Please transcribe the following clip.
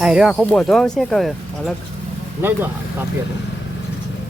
આયરો આખો બોધો આવશે કે અલગ? નહીં તો કાપી હતો.